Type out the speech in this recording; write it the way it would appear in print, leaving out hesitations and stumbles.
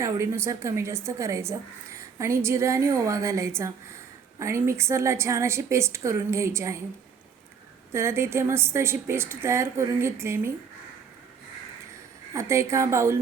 आवडीनुसार कमी जास्त करायचा आणि जिरं आणि ओवा घालायचा आणि मिक्सरला छान अशी पेस्ट करून घ्यायची आहे. तर आता इथे मस्त अशी पेस्ट तयार करून घेतली मी. आता एका बाउल.